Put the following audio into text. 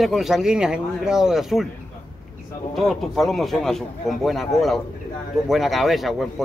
Consanguíneas en un grado de azul. Todos tus palomos son azul, con buena cola, buena cabeza, buen.